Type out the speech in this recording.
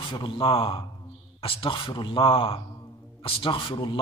Astaghfirullah, astaghfirullah, astaghfirullah.